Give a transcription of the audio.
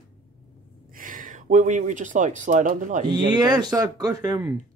We just like slide under like Indiana Jones. Yes, I got him.